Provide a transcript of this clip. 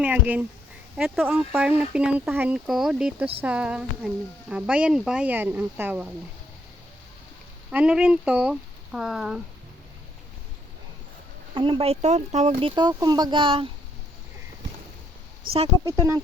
Me again. Ito ang farm na pinuntahan ko dito sa Bayan-Bayan ang tawag. Ano rin to? Ano ba ito? Tawag dito, kumbaga sakop ito ng